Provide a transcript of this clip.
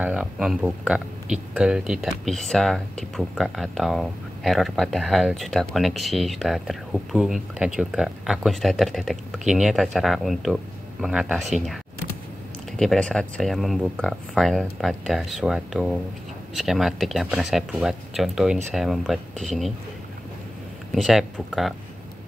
Kalau membuka Eagle tidak bisa dibuka atau error padahal sudah koneksi, sudah terhubung, dan juga akun sudah terdetek. Begini adalah cara untuk mengatasinya. Jadi pada saat saya membuka file pada suatu skematik yang pernah saya buat, contoh ini saya membuat di sini, ini saya buka.